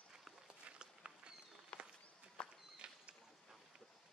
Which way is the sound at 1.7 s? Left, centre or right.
Left.